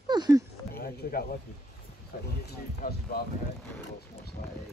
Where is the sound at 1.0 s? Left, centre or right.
Left.